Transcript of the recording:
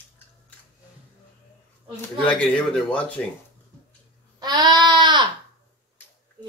Because I can hear what they're watching. Ah!